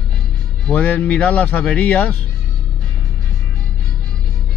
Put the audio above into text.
Pueden mirar las averías.